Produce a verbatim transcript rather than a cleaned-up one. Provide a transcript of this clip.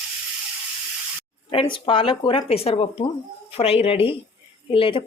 Friends, పాలకూర పెసరపప్పు fry ready. ఇలా అయితే.